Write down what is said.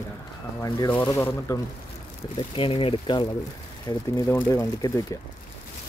ആ വണ്ടി ഡോറ് തുറന്നിട്ടുണ്ട്. ഇതൊക്കെയാണ് ഇനി എടുക്കാനുള്ളത്. എടുത്തിനി ഇതുകൊണ്ട് വണ്ടിക്കകത്ത് വയ്ക്കുക.